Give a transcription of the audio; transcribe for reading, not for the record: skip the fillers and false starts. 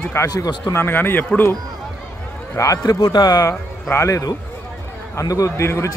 కాశీకి వస్తున్నాను కానీ ఎప్పుడూ రాత్రిపూట రాలేదు. అందుకు దీని గురించి.